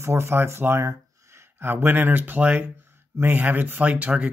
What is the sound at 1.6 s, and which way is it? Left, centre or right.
Speech, right.